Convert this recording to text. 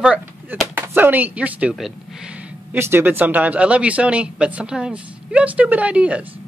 Sony, you're stupid. You're stupid sometimes. I love you, Sony, but sometimes you have stupid ideas.